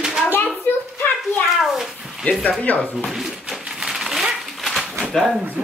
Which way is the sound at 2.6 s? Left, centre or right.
Left.